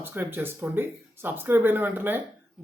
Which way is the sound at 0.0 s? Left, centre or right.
Right.